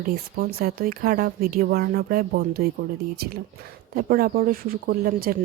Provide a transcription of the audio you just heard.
Response এতই খারাপ, video বানানো প্রায় বন্ধই করে দিয়েছিলাম। তারপর আবারও শুরু করলাম যে।